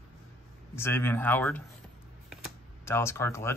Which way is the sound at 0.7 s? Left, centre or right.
Centre.